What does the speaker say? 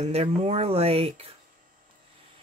They're more like